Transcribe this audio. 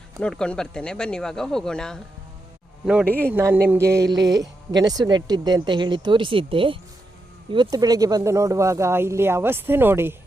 ನೋಡ್ಕೊಂಡು ಬರ್ತೇನೆ. ಬನ್ನಿ, ಇವಾಗ ಹೋಗೋಣ. ನೋಡಿ, ನಾನು ನಿಮಗೆ ಇಲ್ಲಿ ಗೆಣಸು ನೆಟ್ಟಿದ್ದೆ ಅಂತ ಹೇಳಿ ತೋರಿಸಿದ್ದೆ. ಇವತ್ತು ಬೆಳಗ್ಗೆ ಬಂದು ನೋಡುವಾಗ ಇಲ್ಲಿ ಅವಸ್ಥೆ ನೋಡಿ.